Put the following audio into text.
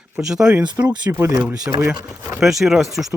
Почитаю інструкцію, подивлюся, бо я перший раз цю штуку.